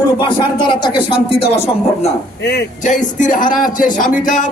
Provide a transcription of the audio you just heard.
কোনো বাসার দ্বারা তাকে শান্তি দেওয়া সম্ভব না। যে স্ত্রীর হারা, যে স্বামীটা।